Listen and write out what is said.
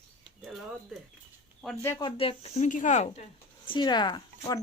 অর্ধেক অর্ধেক। তুমি কি খাও? চিরা।